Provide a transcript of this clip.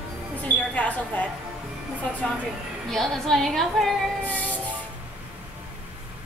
This is your castle, Pet. The fuck's wrong with you? Yeah, that's why I got her.